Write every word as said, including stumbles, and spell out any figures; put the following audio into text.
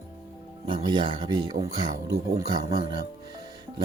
นางพญาครับพี่องค์ขาวดูพระองค์ขาวมากนะครับ